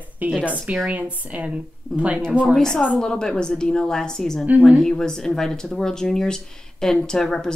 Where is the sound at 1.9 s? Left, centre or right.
Centre.